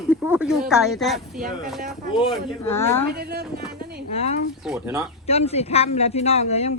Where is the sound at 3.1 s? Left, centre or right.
Right.